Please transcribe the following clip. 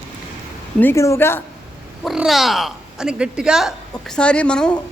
నీకు నువ్వుగా హుర్రా అని గట్టిగా ఒకసారి మనం.